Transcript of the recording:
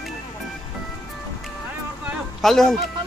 हाल्नु हाल्नु।